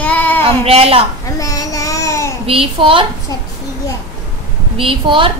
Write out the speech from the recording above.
Umbrella. V for? V for?